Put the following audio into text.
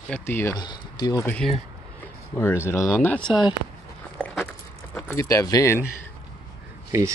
Got the deal over here. Where is it? On that side. Look at that VIN. Can you